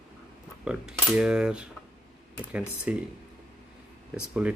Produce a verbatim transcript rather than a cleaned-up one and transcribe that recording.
But here you can see, just pull it.